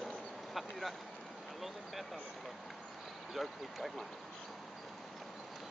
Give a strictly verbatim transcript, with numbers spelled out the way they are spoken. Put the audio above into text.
Gaat hij eruit? Hij los ik vet aan de Is ook goed, kijk maar.